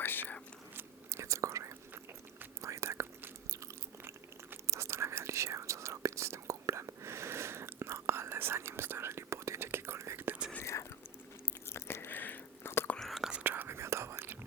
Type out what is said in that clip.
Się nieco gorzej. No i tak zastanawiali się, co zrobić z tym kumplem. No ale zanim zdążyli podjąć jakiekolwiek decyzje, no to koleżanka zaczęła wymiotować.